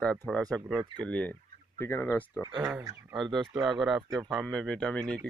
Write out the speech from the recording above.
का थोड़ा सा ग्रोथ के लिए, ठीक है ना दोस्तों। और दोस्तों अगर आपके फार्म में विटामिन ई की